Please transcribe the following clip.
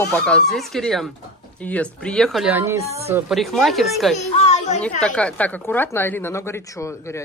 Пока здесь Керем ест. Приехали они с парикмахерской. У них такая... Так, аккуратно, Алина, но горячо, горячо.